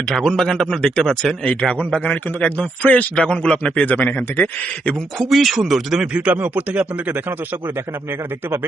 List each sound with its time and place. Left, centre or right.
0.1 s speech: centre
1.5 s a man's voice: centre
5.1 s speech: centre
6.0 s speech: right